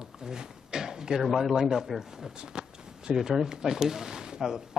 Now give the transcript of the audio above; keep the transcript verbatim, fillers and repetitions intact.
Let me get everybody lined up here. That's- City Attorney, please. Uh, the